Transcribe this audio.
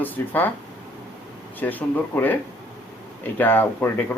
রিফা সে সুন্দর করে এটা উপরে ডেকোরেট।